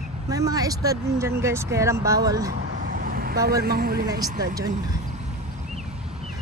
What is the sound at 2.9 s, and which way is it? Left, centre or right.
Speech, right.